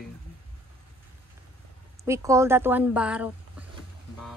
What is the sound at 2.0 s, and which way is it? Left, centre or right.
A woman's voice, centre.